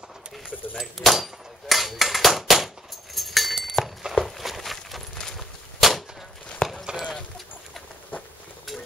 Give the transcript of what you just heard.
Put the magazine like that.